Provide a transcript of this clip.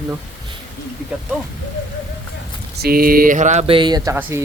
No? Bigat to. Si Harabe at saka si